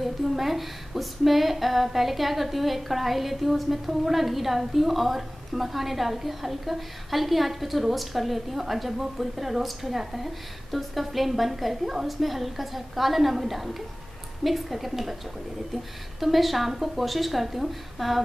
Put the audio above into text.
देती हूँ। मैं उसमें पहले क्या करती हूँ, एक कढ़ाई लेती हूँ, उसमें थोड़ा घी डालती हूँ और मखाने डाल के हल्की आंच पे तो रोस्ट कर लेती हूँ। और जब वो पूरी तरह रोस्ट हो जाता है तो उसका फ्लेम बंद करके और उसमें हल्का सा काला नमक डाल के मिक्स करके अपने बच्चों को दे देती हूँ। तो मैं शाम को कोशिश करती हूँ।